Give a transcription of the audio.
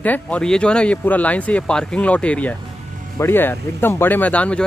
है। और ये जो है ना, ये पूरा लाइन से ये parking lot area है। बढ़िया यार, एकदम बड़े मैदान में जो है।